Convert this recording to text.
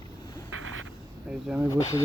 এই যে আমি বসে।